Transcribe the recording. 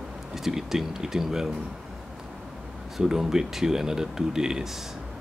He's still eating well. So don't wait till another 2 days.